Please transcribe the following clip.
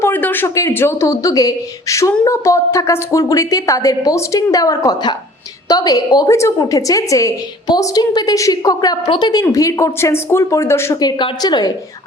পরিদর্শকের যৌথ উদ্যোগে শূন্য পদ থাকা স্কুলগুলিতে তাদের পোস্টিং দেওয়ার কথা। তবে অভিযোগ উঠেছে যে পোস্টিং পেতে শিক্ষকরা প্রতিদিন ভিড় করছেন স্কুল পরিদর্শকের কার্যালয়ে।